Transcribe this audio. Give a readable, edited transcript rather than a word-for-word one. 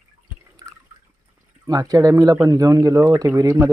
मागच्या टायमिंगला पण घेऊन गेलो ते विहिरीमध्ये.